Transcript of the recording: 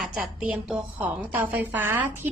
จัดเตรียมตัวของเตาไฟฟ้าที่